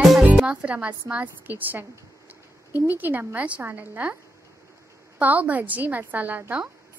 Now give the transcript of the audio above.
Asma from Asma's Kitchen. இன்றைக்கி நம்ம சேனலில் பாவ் பஜ்ஜி மசாலா தான்.